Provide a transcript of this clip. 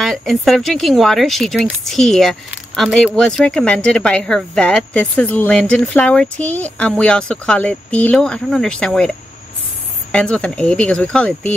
Instead of drinking water, she drinks tea. It was recommended by her vet. This is linden flower tea. We also call it tilo. I don't understand why it ends with an A because we call it.